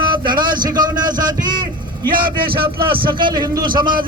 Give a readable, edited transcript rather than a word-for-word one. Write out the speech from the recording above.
धडा शिकवण्यासाठी या देशातला सकल हिंदू समाज.